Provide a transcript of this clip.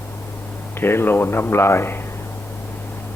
เขโลน้ำลาย